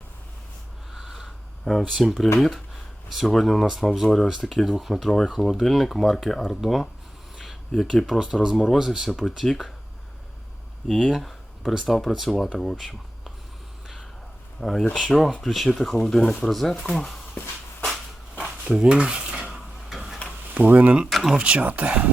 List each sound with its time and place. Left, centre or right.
0.9 s a sound: centre
1.8 s speech: centre
10.8 s speech: centre
11.1 s a sound: centre
11.9 s speech: centre
14.6 s speech: centre
17.3 s shuffle: left
18.7 s stir: centre
19.5 s a sound: centre
20.5 s speech: right
21.1 s speech: centre
21.3 s speech: centre